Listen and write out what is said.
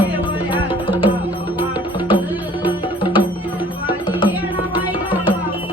देवळ्यात जावं वाटत. सर्वांनी येडाबाईला.